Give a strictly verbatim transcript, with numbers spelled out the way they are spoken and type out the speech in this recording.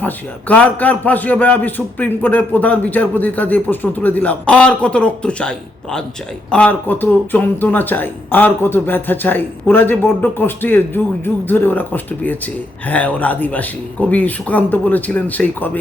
ফাঁসি হবে? কার কার ফাঁসি হবে? আমি সুপ্রিম কোর্টের প্রধান বিচারপতির কাছে প্রশ্ন তুলে দিলাম। আর কত রক্ত চাই, প্রাণ চাই, আর কত যন্ত্রণা চাই, আর কত ব্যথা চাই? ওরা যে বড্ড কষ্টের, যুগ যুগ ধরে ওরা কষ্ট পেয়েছে। হ্যাঁ, ওরা আদিবাসী। কবি সুকান্ত বলেছিলেন সেই কবে।